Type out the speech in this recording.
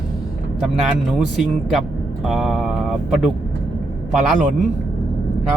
ตำนานหนูซิงกับ ปลาดุก ปลาร้าหลน